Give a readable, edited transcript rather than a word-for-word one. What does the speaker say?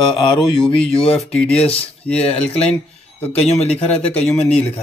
RO, UV, UF, TDS, ये alkaline कईयों में लिखा रहता है, कईयों में नहीं लिखा।